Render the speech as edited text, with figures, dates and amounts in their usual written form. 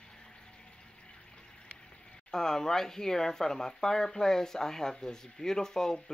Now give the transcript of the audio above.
Right here in front of my fireplace, I have this beautiful